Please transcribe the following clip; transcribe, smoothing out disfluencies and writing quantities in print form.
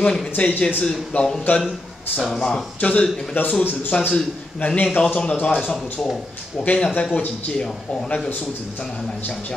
因为你们这一届是龙跟蛇嘛，就是你们的素质算是能念高中的都还算不错。我跟你讲，再过几届哦，那个素质真的很难想象。